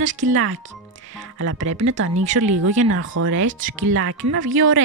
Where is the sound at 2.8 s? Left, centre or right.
Right.